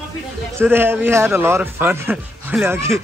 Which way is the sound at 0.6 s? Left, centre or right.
Centre.